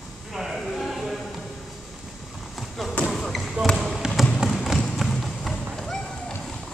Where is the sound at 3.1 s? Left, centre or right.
Centre.